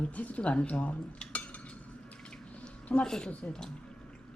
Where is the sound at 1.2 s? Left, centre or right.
Left.